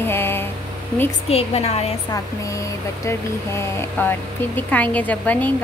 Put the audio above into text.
है mix cake बना रहे हैं, साथ में बटर भी है और फिर दिखाएंगे जब बनेगा।